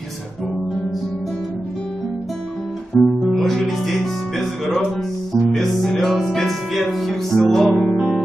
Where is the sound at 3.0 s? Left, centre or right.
Centre.